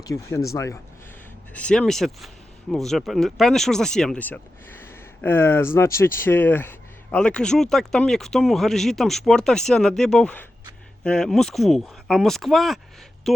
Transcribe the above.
Я не знаю, 70, ну вже певне, що за 70. Значить, але кажу, так там, як в тому гаражі там шпортався, надибав Москву. А Москва.